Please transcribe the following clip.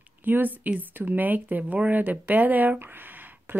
Use is to make the world a better place.